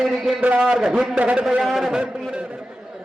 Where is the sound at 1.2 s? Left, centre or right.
Right.